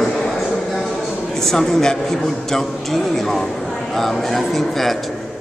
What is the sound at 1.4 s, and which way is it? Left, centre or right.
A man's voice, centre.